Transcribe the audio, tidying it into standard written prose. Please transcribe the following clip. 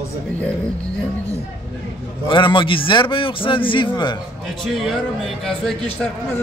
Yani ma gî zer be yoksa zîv be? Çi yarım, kazoy geç tartmaz.